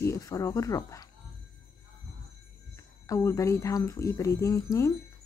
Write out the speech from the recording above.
في الفراغ الرابع. أول بريد هعمل فوقيه بريدين اتنين.